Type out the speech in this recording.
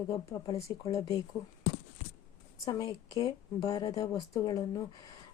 ಬಳಸಿಕೊಳ್ಳಬೇಕು. ಸಮಯಕ್ಕೆ ಬಾರದ ವಸ್ತುಗಳನ್ನು.